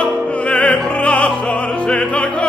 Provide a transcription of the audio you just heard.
Les bras chargés.